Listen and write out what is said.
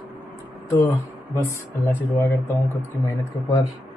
तो बस अल्लाह से दुआ करता हूँ खुद की मेहनत के ऊपर।